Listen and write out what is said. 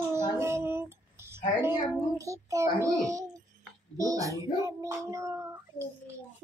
खाया नहीं आपने? नंदित पानी? दो पानी दो। विश्वविनोदिनी।